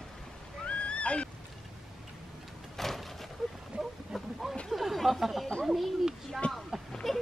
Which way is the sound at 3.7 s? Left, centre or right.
Right.